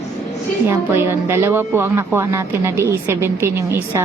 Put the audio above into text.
Yan po yun. Dalawa po ang nakuha natin na DA17 yung isa.